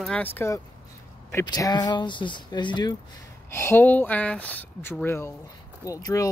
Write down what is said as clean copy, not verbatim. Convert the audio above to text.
Ice cup, paper towels, as you do. Whole ass drill. Little drill.